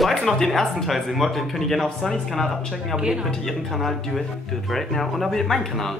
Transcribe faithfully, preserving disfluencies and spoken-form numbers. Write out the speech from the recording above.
Falls ihr noch den ersten Teil sehen wollt, dann könnt ihr gerne auf Sunnys Kanal abchecken. Abonniert Genau. bitte ihren Kanal, do it, do it right now. Und abonniert meinen Kanal.